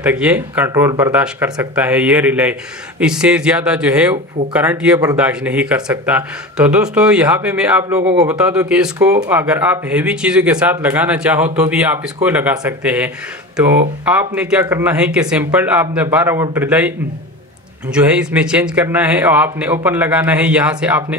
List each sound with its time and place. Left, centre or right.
0.0 s speech: centre
8.0 s a man's voice: centre
8.3 s speech: centre
17.9 s speech: centre